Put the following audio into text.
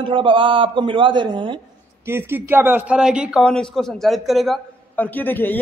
थोड़ा आपको मिलवा दे रहे हैं कि इसकी क्या व्यवस्था रहेगी, कौन इसको संचालित करेगा। और ये देखिए।